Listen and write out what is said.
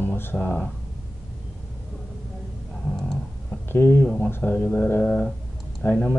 Aquí vamos a ayudar a Dynamite.